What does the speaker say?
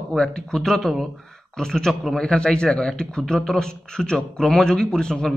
ও একটি ক্ষুদ্রতর সূচক ক্রম, এখানে চাইছে দেখো একটি ক্ষুদ্রতর সূচক ক্রমযোগী পরিসংখ্যান।